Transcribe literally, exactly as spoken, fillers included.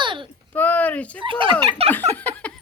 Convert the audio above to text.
Four is four.